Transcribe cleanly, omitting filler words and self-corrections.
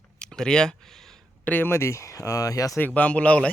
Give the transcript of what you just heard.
तर या ट्रेमध्ये हे असं एक बांबू लावला आहे.